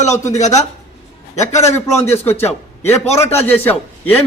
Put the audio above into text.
అవుతుంది కదా, ఎక్కడ విప్లవం తీసుకొచ్చావు? ఏ పోరాటాలు చేశావు? ఏం